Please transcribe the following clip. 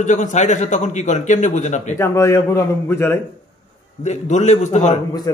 যখন সাইড আসে তখন কি করেন, কেমনে বুঝেন আপনি? এটা আমরা ইয়া গরু আমি বুঝালাই, ধরলে বুঝতে পারেন।